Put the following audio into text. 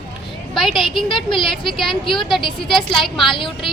By taking that millets, we can cure the diseases like malnutrition.